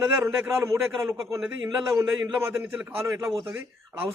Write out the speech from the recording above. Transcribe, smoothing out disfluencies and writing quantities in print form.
2 ఎకరాలు 3 ఎకరాలు ఉక్కకున్నది ఇళ్ళల్లో ఉన్నాయి. ఇండ్ల మధ్య నుంచి కాలువ ఎట్లా పోతుంది?